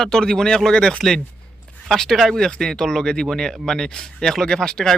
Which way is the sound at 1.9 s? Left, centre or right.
Centre.